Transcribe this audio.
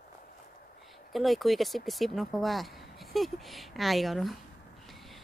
ก็เลยคุยกระซิบกระซิบเนาะเพราะว่า อายเขาเนาะ